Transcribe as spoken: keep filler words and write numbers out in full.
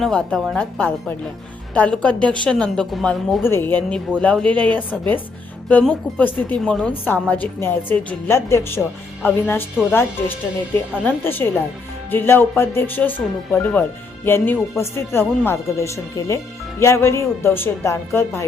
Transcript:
वातावरणात पार पडल्या. तालुकाध्यक्ष नंदकुमार मोगरे यांनी बोलावलेल्या या सभेस प्रमुख उपस्थिती म्हणून सामाजिक न्यायाचे जिल्हाध्यक्ष अविनाश थोरात, ज्येष्ठ नेते अनंत शेलार, जिल्हा उपाध्यक्ष सोनू पडवळ यांनी उपस्थित राहून मार्गदर्शन केले. यावेळी उद्धवशेठ दांडकर, भाई.